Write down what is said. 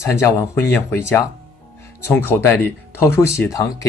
参加完婚宴回家，从口袋里掏出喜糖给。